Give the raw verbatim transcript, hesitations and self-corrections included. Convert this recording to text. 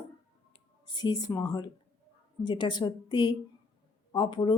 শীষমহল, যেটা সত্যি অপরূপ।